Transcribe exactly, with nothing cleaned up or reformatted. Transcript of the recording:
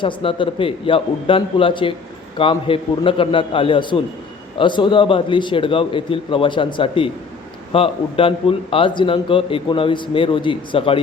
शासनातर्फे या उड्डाणपुलाचे काम हे पूर्ण करण्यात आले असून असोदा बादली शेडगाव येथील प्रवाशांसाठी हा उड्डाणपूल आज दिनांक एकोणावीस मे रोजी सकाळी.